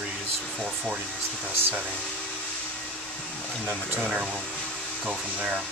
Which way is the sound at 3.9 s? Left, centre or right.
Right.